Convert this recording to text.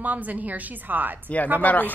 Mom's in here, she's hot. Yeah, no matter